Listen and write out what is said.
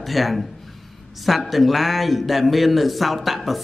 ធាំងសត្វទាំងឡាយដែលមាននៅសោតប